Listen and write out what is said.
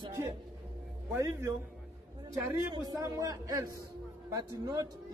Kwa hivyo jaribu somewhere else but not.